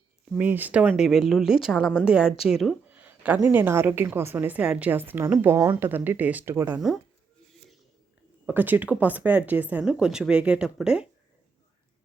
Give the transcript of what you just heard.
మీ ఇష్టం అండి, వెల్లుల్లి చాలామంది యాడ్ చేయరు, కానీ నేను ఆరోగ్యం కోసం అనేసి యాడ్ చేస్తున్నాను. బాగుంటుందండి టేస్ట్ కూడాను. ఒక చిటుకు పసుపు యాడ్ చేశాను కొంచెం వేగేటప్పుడే.